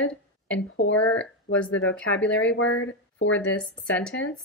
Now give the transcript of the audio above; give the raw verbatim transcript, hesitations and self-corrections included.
And poor was the vocabulary word for this sentence.